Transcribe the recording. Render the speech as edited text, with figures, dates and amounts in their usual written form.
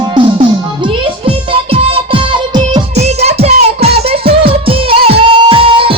বৃষ্টি থেকে তার বৃষ্টি গেছে কবে শুকিয়ে।